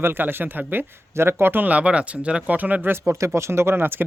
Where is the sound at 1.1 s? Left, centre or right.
Right.